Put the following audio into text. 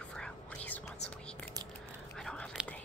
For at least once a week. I don't have a day.